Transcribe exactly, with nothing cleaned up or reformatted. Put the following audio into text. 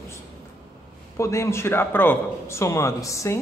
Podemos tirar a prova somando cem.